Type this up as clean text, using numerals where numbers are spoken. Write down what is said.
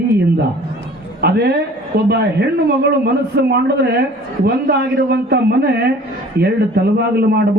ಇಂದ. ಅದೇ ಒಬ್ಬ ಹೆಣ್ಣು ಮಗಳು ಮನಸ್ಸು ಮಾಡಿದ್ರೆ ಒಂದಾಗಿರುವಂತ ಮನೆ ಎರಡು ತಲಬಾಗಿಲು ಮಾಡಬಹುದು.